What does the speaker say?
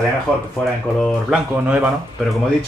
Estaría mejor que fuera en color blanco, no ébano, pero como he dicho,